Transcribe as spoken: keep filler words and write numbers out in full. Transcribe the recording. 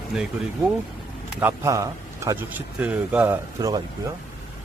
네, 그리고 나파 가죽 시트가 들어가 있고요.